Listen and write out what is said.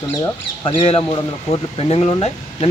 ఉన్నాయో 10,300 కోట్లు పెండింగ్లు ఉన్నాయి.